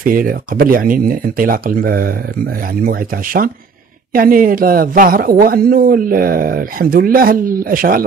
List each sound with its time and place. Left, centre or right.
0.0 s speech: right